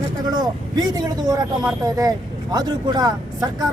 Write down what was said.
ಸಂಘಟನೆಗಳು ಬೀದಿಗಿಳಿದು ಹೋರಾಟ ಮಾಡ್ತಾ ಇದೆ. ಆದರೂ ಕೂಡ ಸರ್ಕಾರ.